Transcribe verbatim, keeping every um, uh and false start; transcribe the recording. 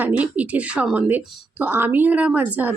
জানি পিঠের সম্বন্ধে। তো আমি আর আমার যা।